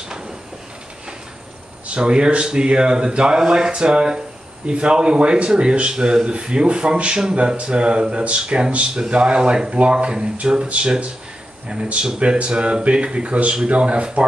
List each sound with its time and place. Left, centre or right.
2.0 s speech: right